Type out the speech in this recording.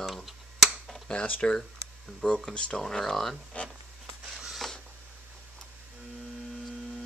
Master and Broken Stone are on.